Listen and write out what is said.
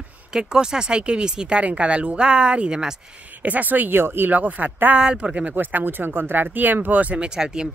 Qué cosas hay que visitar en cada lugar y demás. Esa soy yo y lo hago fatal porque me cuesta mucho encontrar tiempo, se me echa el tiempo.